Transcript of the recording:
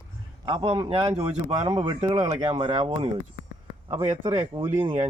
അപ്പം ഞാൻ ചോദിച്ചു, പറമ്പ് വെട്ടുകൾ കളയ്ക്കാൻ വരാമോ എന്ന് ചോദിച്ചു. അപ്പോൾ എത്രയാണ് കൂലിയെന്ന് ഞാൻ